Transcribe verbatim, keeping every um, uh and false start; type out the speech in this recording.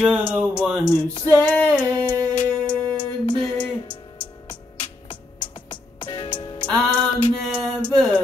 You're the one who saved me. I'll never.